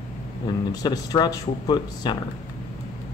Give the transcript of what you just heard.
And instead of stretch, we'll put center.